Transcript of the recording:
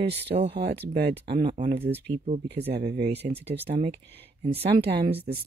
It's still hot, but I'm not one of those people because I have a very sensitive stomach, and sometimes the